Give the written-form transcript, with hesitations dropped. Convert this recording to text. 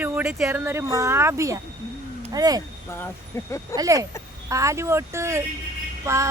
കൂടി ചേർന്നൊരു മാഫിയ അല്ലേ? അല്ലേ? പാലുവോട്ട്.